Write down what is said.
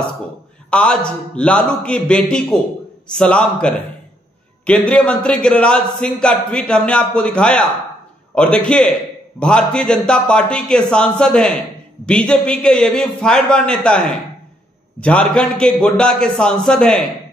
को आज लालू की बेटी को सलाम कर रहे हैं। केंद्रीय मंत्री गिरिराज सिंह का ट्वीट हमने आपको दिखाया। और देखिए, भारतीय जनता पार्टी के सांसद हैं, बीजेपी के ये भी फायरब्रांड नेता हैं, झारखंड के गोड्डा के सांसद हैं।